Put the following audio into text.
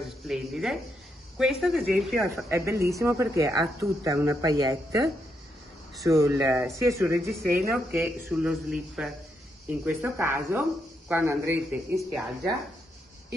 Splendide. Questo ad esempio è bellissimo perché ha tutta una paillette sia sul reggiseno che sullo slip. In questo caso, quando andrete in spiaggia,